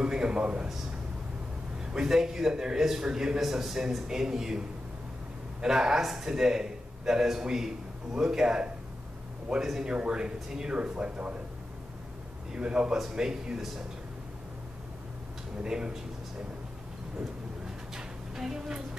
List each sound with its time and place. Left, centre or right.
0.0 s a sound: centre
1.9 s a man's voice: centre
12.5 s a man's voice: centre
15.6 s a man's voice: centre
17.9 s music: centre